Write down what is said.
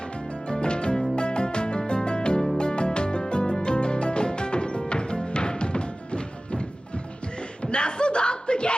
Nasıl dağıttı?